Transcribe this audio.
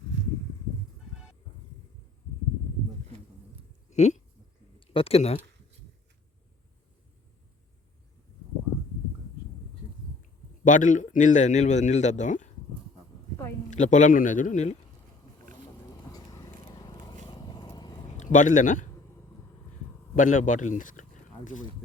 బతికిందా? Bottle నీళ్ళు తెద్దామా? ఇలా పొలంలో ఉన్నాయి చూడు నీళ్ళు. బాటిల్దేనా? బండిలో బాటిల్ తీసుకురా.